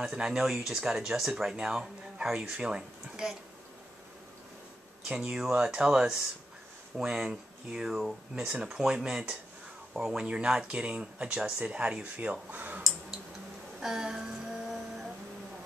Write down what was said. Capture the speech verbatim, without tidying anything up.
Jonathan, I know you just got adjusted right now. How are you feeling? Good. Can you uh, tell us when you miss an appointment or when you're not getting adjusted, how do you feel? Uh,